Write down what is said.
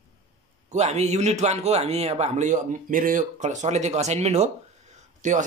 को हामी युनिट 1 को हामी अब हाम्रो यो मेरो यो सरले दिएको असाइनमेन्ट हो। त्यो।